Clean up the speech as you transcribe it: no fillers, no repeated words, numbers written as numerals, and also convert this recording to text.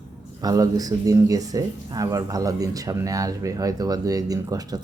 ভালো কিছু দিন গেছে, আবার ভালো দিন সামনে আসবে, হয়তো বা দু একদিন কষ্ট।